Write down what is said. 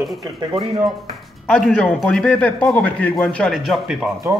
Tutto il pecorino. Aggiungiamo un po' di pepe, poco perché il guanciale è già pepato.